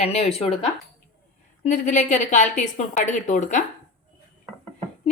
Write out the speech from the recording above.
എണ്ണ ഒഴിച്ചു കൊടുക്കാം. എന്നിട്ട് ഇതിലേക്ക് ഒരു 1/4 ടീസ്പൂൺ കടുക് ഇട്ട് കൊടുക്കാം.